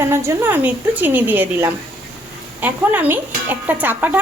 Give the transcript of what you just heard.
আনার জন্য আমি একটু চিনি দিয়ে দিলাম। এখন আমি একটা চাপা।